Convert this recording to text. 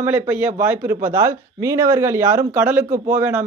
கனமழை பெய்ய வாய்ப்பிருப்பதால் மீனவர்கள் யாரும் கடலுக்கு போவேணாம்.